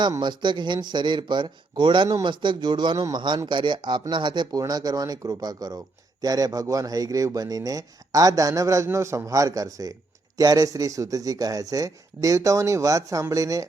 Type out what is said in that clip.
મસ્તકહીન શરીર પર ઘોડાનું મસ્તક જોડવાનું મહાન કાર્ય આપના હાથે પૂર્ણ કરવાની કૃપા કરો. ત્યારે ભગવાન હયગ્રીવ બનીને આ દાનવરાજનો સંહાર કરશે. ત્યારે શ્રી સૂતજી કહે છે, દેવતાઓની વાત સાંભળીને.